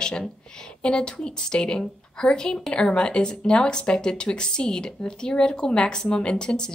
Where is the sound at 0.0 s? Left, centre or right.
Centre.